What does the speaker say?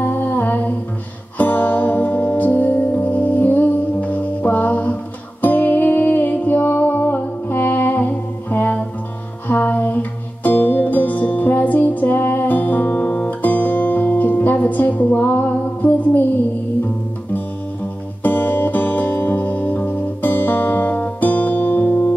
How do you walk with your head held high? Dear Mr. President, you'd never take a walk with me.